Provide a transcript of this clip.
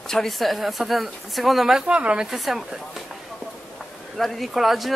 Cioè, visto, secondo me qua veramente siamo la ridicolaggine.